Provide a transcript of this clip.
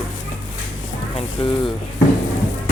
มันคือ